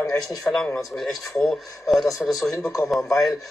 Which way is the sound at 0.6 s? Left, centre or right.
Centre.